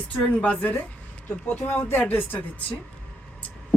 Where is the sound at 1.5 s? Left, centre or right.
Left.